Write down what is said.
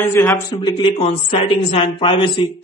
You have to simply click on settings and privacy.